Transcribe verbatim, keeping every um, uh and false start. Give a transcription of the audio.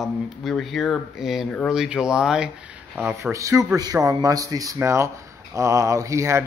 Um, we were here in early July uh, for a super strong musty smell. Uh, he had